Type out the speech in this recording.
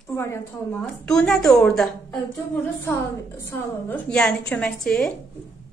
Bu variant olmaz. Do nədir orada? Do burada sual olur. Yəni köməkçi.